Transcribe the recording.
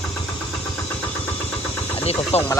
อันนี้เขาส่งมา